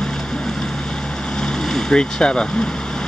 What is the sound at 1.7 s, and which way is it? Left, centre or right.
Speech, centre.